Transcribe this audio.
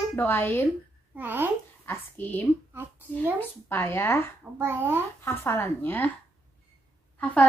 Doain Askim supaya hafalannya.